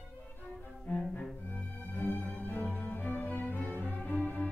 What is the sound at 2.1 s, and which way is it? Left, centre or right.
Music, left.